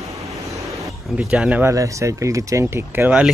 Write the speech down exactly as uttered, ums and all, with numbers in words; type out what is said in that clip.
अभी जाने वाला है, साइकिल की चेन ठीक करवा ली।